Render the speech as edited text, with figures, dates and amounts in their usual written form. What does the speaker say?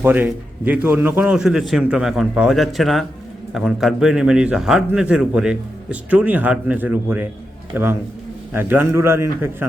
পরে যেহেতু অন্য কোনো ওষুধের সিমটম এখন পাওয়া যাচ্ছে না, এখন কার্বো অ্যানিমেলিস হার্ডনেসের উপরে, স্টোনি হার্ডনেসের উপরে এবং গ্ল্যান্ডুলার ইনফেকশন।